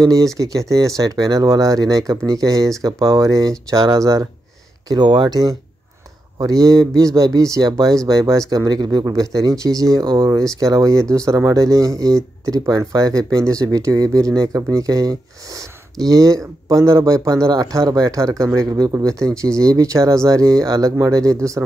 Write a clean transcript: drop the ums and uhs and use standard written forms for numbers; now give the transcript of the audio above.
ये इसके कहते हैं साइड पैनल वाला, रिनाई कंपनी का है। इसका पावर है 4000 किलोवाट है और ये 20 बाई 20 या 22 बाई 22 कमरे के लिए बिल्कुल बेहतरीन चीज़ है। और इसके अलावा ये दूसरा मॉडल है, ये 3.5 है, 3500 BTU, ये भी रिनाई कंपनी का है। ये 15 बाई 15, 18 बाई 18 कमरे के लिए बिल्कुल बेहतरीन चीज़ है। ये भी 4000 है, अलग मॉडल है। दूसरा।